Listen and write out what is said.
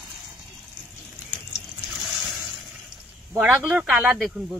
বড়াগুলোর colour দেখুন।